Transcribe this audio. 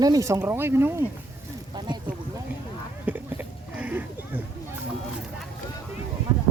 นั่นนี่200พี่น้อง ปลาในตัวบุกใหญ่